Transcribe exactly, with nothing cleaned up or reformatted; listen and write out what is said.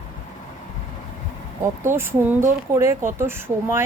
কত সুন্দর করে, কত সময়।